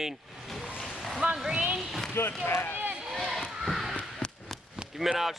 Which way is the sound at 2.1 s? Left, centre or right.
Left.